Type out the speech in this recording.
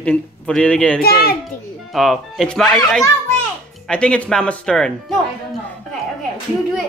Put it again. Daddy. Oh, it's my. I think it's Mama's turn. No. I don't know. Okay. You do it.